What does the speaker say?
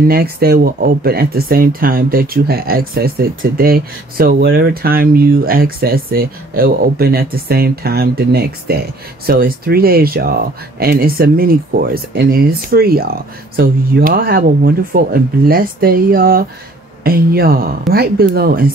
Next day will open at the same time that you had accessed it today. So whatever time you access it, it will open at the same time the next day. So it's 3 days, y'all, and it's a mini course and it is free, y'all. So y'all have a wonderful and blessed day, y'all. And y'all, right below and